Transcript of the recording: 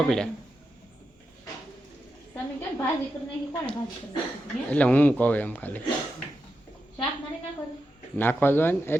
પીડ્યા. તમે કેમ ભાજી કરી નાખી? કોણે ભાજી કરી નાખી? એટલે હું કહું એમ ખાલી. શાક મને નાખો છો? નાખવા જોઈએ ને.